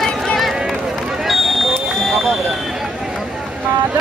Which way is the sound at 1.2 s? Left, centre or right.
Centre.